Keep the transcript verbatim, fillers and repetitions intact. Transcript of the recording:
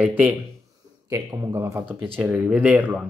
Te, che comunque mi ha fatto piacere rivederlo.